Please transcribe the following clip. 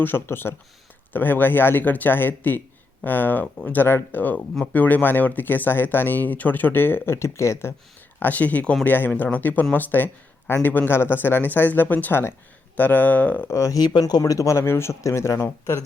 शकतो सर. तर हे बघा, ही अलीकडची आहेत ती जरा पिवळे मानेवरती केस आहेत आणि छोटे छोटे ठिपके आहेत. अशी ही कोंबडी आहे मित्रांनो. ती पण मस्त आहे, अंडी पण घालत असेल आणि साईजला पण छान आहे. तर ही पण कोंबडी तुम्हाला मिळू शकते मित्रांनो. तर.